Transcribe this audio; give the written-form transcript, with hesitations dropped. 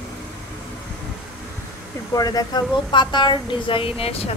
এরপরে দেখাবো পাতার ডিজাইনের সাথে।